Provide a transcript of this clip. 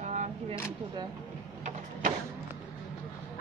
Jag vet inte det.